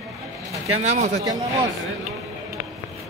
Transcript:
Aquí andamos, aquí andamos.